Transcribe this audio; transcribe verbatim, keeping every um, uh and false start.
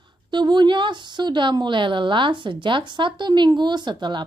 Tubuhnya sudah mulai lelah sejak satu minggu setelah.